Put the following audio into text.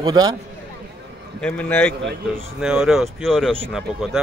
Κοντά. Έμεινα έκπληκτος. Είναι ωραίος, πιο ωραίος είναι από κοντά.